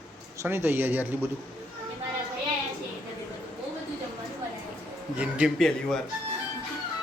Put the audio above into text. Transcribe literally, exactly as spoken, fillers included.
શાની તૈયારી આટલી બધું? અને મારા ભાઈ આયા છે એટલે મેં બધું બહુ બધું જમવાનું બનાવ્યું છે. જિંદગીમાં પહેલી વાર.